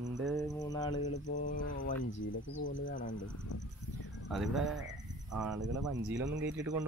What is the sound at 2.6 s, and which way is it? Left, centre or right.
Speech, left.